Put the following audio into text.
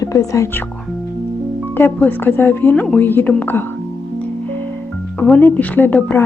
Тебе, зайчику, тепло сказав він у її думках. Вони пішли до.